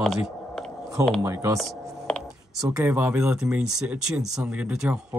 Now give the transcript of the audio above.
Là gì? Oh my god. So, ok, và bây giờ thì mình sẽ chuyển sang game tiếp theo.